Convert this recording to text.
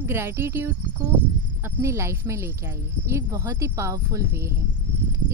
Gratitude को अपनी life में लेके आइए, ये एक बहुत ही पावरफुल वे है।